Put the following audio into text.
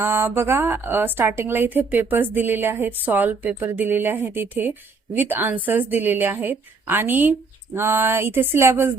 बघा, स्टार्टिंगला इथे पेपर्स दिलेले आहेत, सॉल्व पेपर दिलेले आहेत, इथे विथ आन्सर्स दिलेले आहेत आणि इथे सिलेबस.